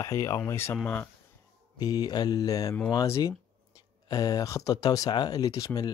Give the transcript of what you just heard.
أو ما يسمى بالموازي. خطة توسعة اللي تشمل.